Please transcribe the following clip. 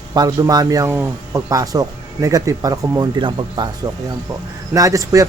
Para dumami ang pagpasok. Negative para kumonti lang pagpasok. Ayan po. Na-adjust po yan.